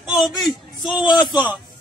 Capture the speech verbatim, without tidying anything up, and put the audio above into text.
ပိုပြီးဆိုးဝါးစွာ။